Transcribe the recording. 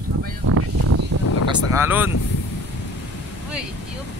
Lakas ng alon. Uy,